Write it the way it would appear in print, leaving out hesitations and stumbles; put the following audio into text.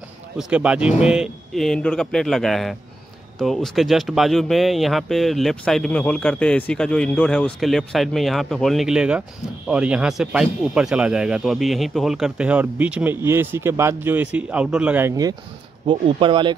उसके बाजू में ये इंडोर का प्लेट लगाया है। तो उसके जस्ट बाजू में यहाँ पे लेफ़्ट साइड में होल करते हैं, एसी का जो इंडोर है उसके लेफ़्ट साइड में यहाँ पे होल निकलेगा और यहाँ से पाइप ऊपर चला जाएगा। तो अभी यहीं पे होल करते हैं और बीच में ये एसी के बाद जो एसी आउटडोर लगाएंगे वो ऊपर वाले।